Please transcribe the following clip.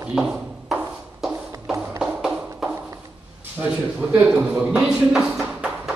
И 2. Значит, вот эта намагниченность.